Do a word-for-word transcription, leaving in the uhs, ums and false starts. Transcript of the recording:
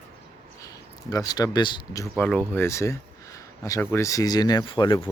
গাছটা বেশ ঝোপালো হয়েছে, আশা করি সিজনে ফলে।